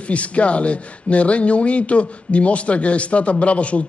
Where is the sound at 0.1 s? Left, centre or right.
Left.